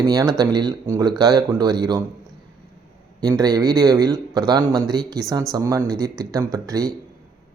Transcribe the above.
எளிமையான தமிழில் உங்களுக்காக கொண்டு வருகிறோம். இன்றைய வீடியோவில் பிரதான் மந்திரி கிசான் சம்மான் நிதி திட்டம் பற்றி.